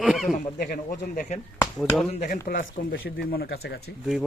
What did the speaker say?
কত নম্বর দেখেন, ওজন দেখেন, ওজন দেখেন, প্লাস কম বেশি 2 মনের কাছাকাছি। 2।